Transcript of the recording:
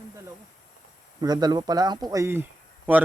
Magandalawa pala ang po ay.